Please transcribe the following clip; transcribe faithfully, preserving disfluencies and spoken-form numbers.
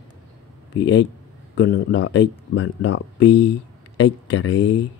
ពីរ x គុណនឹងដក x បានដក ពីរ x ការ៉េ។